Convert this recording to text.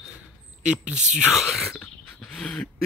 Épissure.